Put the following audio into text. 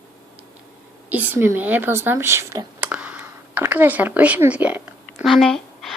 İsmimi, e-postam, şifre. Arkadaşlar, bu şimdi hani.